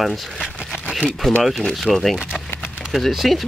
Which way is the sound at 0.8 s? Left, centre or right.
Right.